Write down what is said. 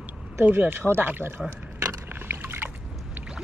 都这超大个头。